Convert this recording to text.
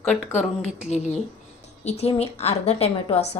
Cut करून घेतलेली आहे. इथे मी अर्धा टमॅटो असा.